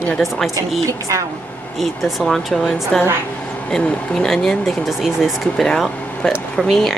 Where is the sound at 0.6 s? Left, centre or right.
Right.